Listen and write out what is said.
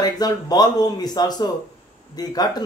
For example, bollworm is also the cotton.